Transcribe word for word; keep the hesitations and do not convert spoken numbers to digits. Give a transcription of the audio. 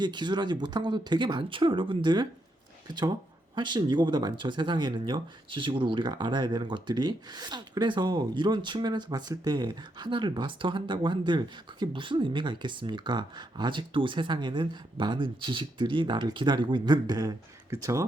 기술하지 못한 것도 되게 많죠, 여러분들. 그쵸? 훨씬 이거보다 많죠, 세상에는요. 지식으로 우리가 알아야 되는 것들이. 그래서 이런 측면에서 봤을 때 하나를 마스터한다고 한들 그게 무슨 의미가 있겠습니까? 아직도 세상에는 많은 지식들이 나를 기다리고 있는데, 그쵸?